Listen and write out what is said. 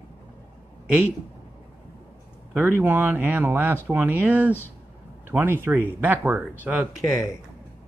8, 31, and the last one is 23. Backwards. Okay.